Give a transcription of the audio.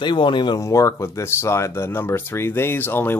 They won't even work with this side, the number 3. These only